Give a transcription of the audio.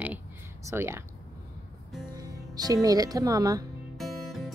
So yeah, she made it to Mama.